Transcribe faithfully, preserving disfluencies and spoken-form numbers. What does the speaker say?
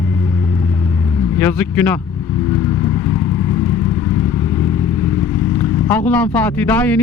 Yazık günah. Ah ulan Fatih, daha yeni.